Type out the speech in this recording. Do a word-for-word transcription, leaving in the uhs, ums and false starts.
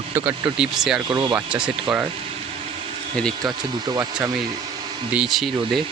ছোট্টখাট্ট tips share করবো বাচ্চা set করার। এই দেখতে পাচ্ছ দুটো বাচ্চা আমি দিয়েছি রোদে।